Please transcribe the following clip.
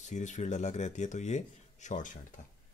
Series field अलग रहती है, तो ये शॉर्ट शंट था।